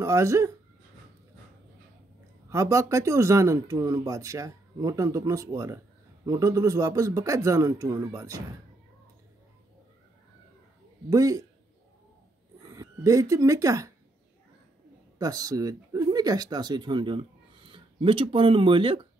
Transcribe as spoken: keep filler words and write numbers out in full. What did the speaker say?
آزٕ۔ ہبا کتیو زانن چون بادشاہ۔ ووٗنٛٹن دوٚپنس اورٕ، ووٗنٛٹن دوٚپنس واپس، بہٕ کتہِ زانن چون بادشاہ۔ بہٕ بیٚیہِ تہِ مےٚ کیٛاہ تس سۭتۍ، مےٚ کیٛاہ چھُ تس سۭتۍ ہیوٚن دیُن، مےٚ چھُ پنُن مٲلِک۔